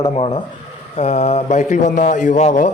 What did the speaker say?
അപകടമാണ്. ബൈക്കിൽ വന്ന യുവാവ്.